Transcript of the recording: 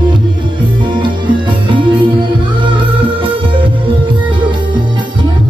Biarlah berlalu.